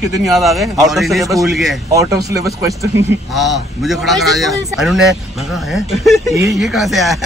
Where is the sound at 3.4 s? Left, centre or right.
Centre.